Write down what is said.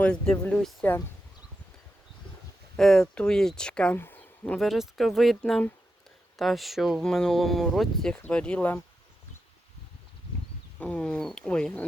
Ось дивлюся, туєчка вересковидна, та, що в минулому році хворіла. Ой,